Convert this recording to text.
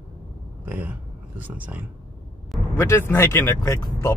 But yeah, it was insane. We're just making a quick stop.